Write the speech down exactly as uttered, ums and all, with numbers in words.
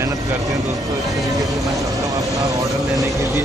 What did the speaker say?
मेहनत करते हैं दोस्तों। इस तरीके से मैं करता हूँ अपना ऑर्डर लेने के लिए।